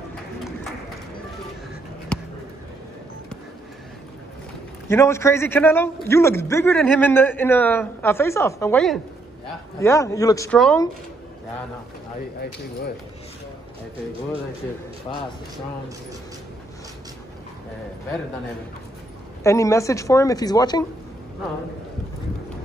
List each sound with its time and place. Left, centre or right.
4.8 s a man's voice: centre
15.1 s speech: centre
19.4 s a man's voice: centre